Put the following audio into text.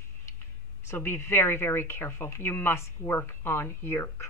So be very, very careful. You must work on your